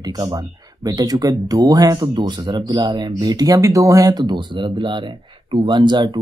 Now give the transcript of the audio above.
का 1। बेटे चूंकि 2 हैं तो 2 से ज़रब दिला रहे हैं, बेटियां भी 2 हैं तो 2 से ज़रब दिला रहे हैं। 2 1 ज़ा 2।